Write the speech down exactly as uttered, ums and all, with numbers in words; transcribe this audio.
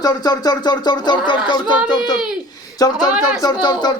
চড় চড় চড় চড় চড় চড় চড় চড় চড় চড় চড় চড় চড় চড় চড় চড়।